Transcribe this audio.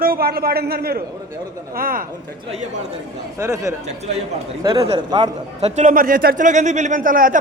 పాటలు పాడుతున్నారు మీరు. సరే సరే సరే సరే పాడతారు చర్చిలో. మరి చర్చిలోకి ఎందుకు పిలిపించాలి? అయితే.